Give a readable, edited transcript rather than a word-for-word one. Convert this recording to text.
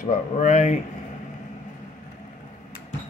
About right.